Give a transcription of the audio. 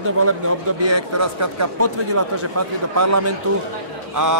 Volebné obdobie, ktorá skrátka potvrdila to, že patrí do parlamentu a